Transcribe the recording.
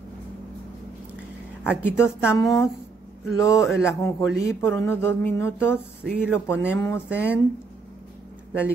Aquí tostamos el ajonjolí por unos 2 minutos y lo ponemos en la